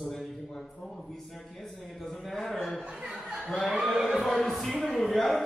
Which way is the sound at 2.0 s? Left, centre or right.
Centre.